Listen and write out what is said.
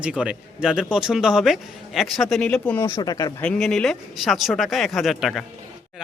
করে। যাদের পছন্দ হবে একসাথে নিলে 1500 টাকার, ভাঙ্গে নিলে 700 টাকা, 1000 টাকা।